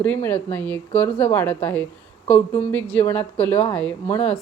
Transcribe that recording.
मिळत नाही आहे, कर्ज वाढत आहे, कौटुंबिक जीवनात कलह आहे, मन.